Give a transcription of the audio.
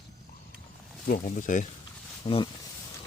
บ่วงผมไปใส่นั่น